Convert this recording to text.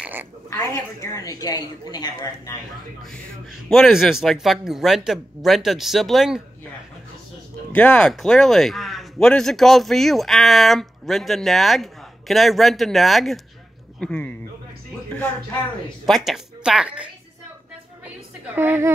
I have her during the day. You can have her at night. What is this, like fucking rent a sibling? Yeah, rent a sister. Yeah, clearly. What is it called for you? Rent a nag? Can I rent a nag? We can go to Paris. What the fuck? That's where we used to go, right?